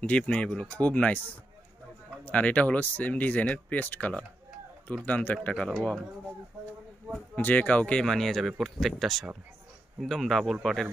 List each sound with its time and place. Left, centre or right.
0.0 s speech: centre
2.2 s speech: left
7.3 s speech: left; by 10.9 s centre